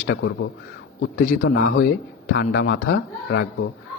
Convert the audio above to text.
করব। উত্তেজিত না হয়ে ঠান্ডা মাথা রাখব।